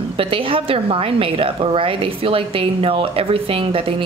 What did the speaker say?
But they have their mind made up, all right? They feel like they know everything that they need.